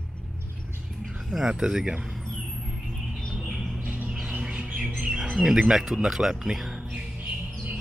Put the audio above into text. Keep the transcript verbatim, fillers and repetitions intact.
Hát ez igen. Mindig meg tudnak lepni.